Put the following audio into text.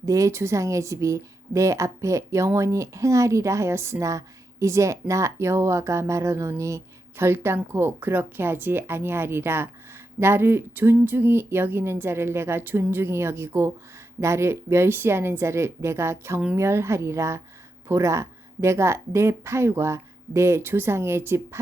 네 조상의 집이 내 앞에 영원히 행하리라 하였으나 이제 나 여호와가 말하노니 결단코 그렇게 하지 아니하리라. 나를 존중히 여기는 자를 내가 존중히 여기고 나를 멸시하는 자를 내가 경멸하리라. 보라, 내가 네 팔과 네 조상의 집.